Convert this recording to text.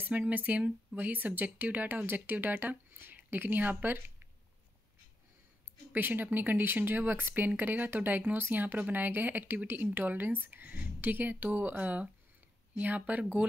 Assessment में same वही subjective data, objective data, लेकिन यहाँ पर पेशेंट अपनी कंडीशन जो है वो एक्सप्लेन करेगा। तो डायग्नोस यहाँ पर बनाया गया है एक्टिविटी इंटॉलरेंस, ठीक है। तो यहाँ पर गोल।